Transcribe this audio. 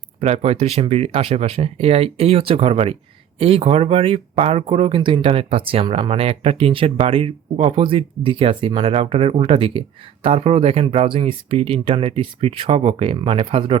প্রায় 35 এমবির আশেপাশে। এই হচ্ছে ঘরবাড়ি। এই ঘরবাড়ি পার করেও কিন্তু ইন্টারনেট পাচ্ছি আমরা, মানে একটা টিনশেড বাড়ির অপোজিট দিকে আছি, মানে রাউটারের উল্টা দিকে। তারপরেও দেখেন browsing speed, internet speed সব ওকে, মানে ফাস্ট।